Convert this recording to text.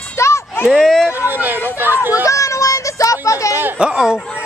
Stop! Yeah. We're going to win the softball game. Uh-oh.